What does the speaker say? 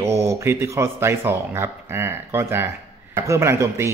KO Critical Strike 2 ครับ ก็จะเพิ่มพลังโจมตี